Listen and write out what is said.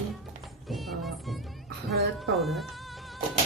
हळद पावडर.